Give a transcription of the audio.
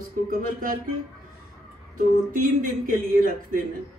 उसको कवर करके तो 3 दिन के लिए रख देना।